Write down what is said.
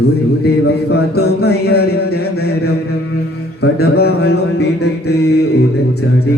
റസൂലിന്റെ വഫാത്തുമായി അറിഞ്ഞ നേരം പടവാളും പിടത്ത് ഉടച്ചടി.